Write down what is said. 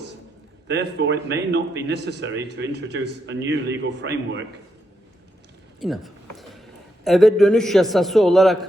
Therefore, it may not be necessary to introduce a new legal framework. Enough. Eve dönüş yasası olarak.